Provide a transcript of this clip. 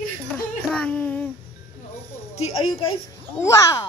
Are you guys? Wow.